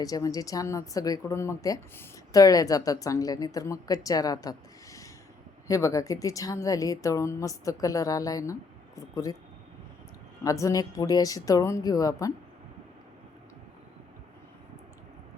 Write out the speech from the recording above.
म्हणजे छान सगळीकडून मग त्या तळल्या जातात चांगल्या, नाही तर मग कच्च्या राहतात. हे बघा किती छान झाली तळून, मस्त कलर आला आहे ना कुरकुरीत. अजून एक पुडी अशी तळून घेऊ आपण.